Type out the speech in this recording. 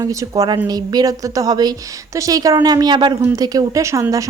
কিছু করার নেই, বেরোতে তো হবেই। তো সেই কারণে আমি আবার ঘুম থেকে উঠে সন্ধ্যা।